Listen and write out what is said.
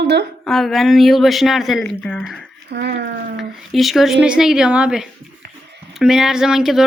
Oldu? Abi ben yılbaşını erteledim ya. Ha. İş görüşmesine gidiyorum abi. Beni her zamanki.